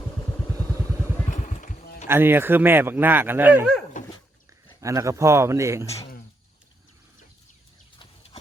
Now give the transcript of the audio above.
อันนี้คือแม่บักนาคกันแล้วนี่ อันนั้นก็พ่อมันเอง